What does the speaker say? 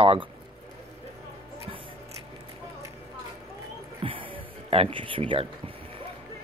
Dog. Aren't you, sweetheart?